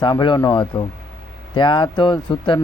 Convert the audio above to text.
સાંભળ્યો ન હતો. ત્યાં તો સૂતર.